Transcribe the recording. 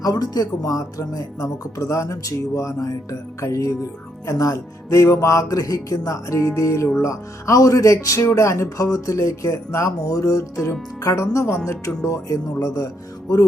അവിടുത്തേക്ക് മാത്രമേ നമുക്ക് പ്രദാനം ചെയ്യുവാനായിട്ട് കഴിയുകയുള്ളൂ. എന്നാൽ ദൈവം ആഗ്രഹിക്കുന്ന രീതിയിലുള്ള ആ ഒരു രക്ഷയുടെ അനുഭവത്തിലേക്ക് നാം ഓരോരുത്തരും കടന്നു വന്നിട്ടുണ്ടോ എന്നുള്ളത് ഒരു